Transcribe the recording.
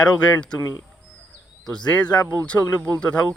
Arrogant তুমি। তো যে যা বলছো ওগুলো বলতে থাকুক।